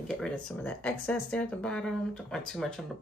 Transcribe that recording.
Get rid of some of that excess there at the bottom. Don't want too much on the